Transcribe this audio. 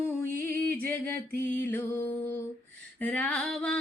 ఈ జగతిలో. రావా.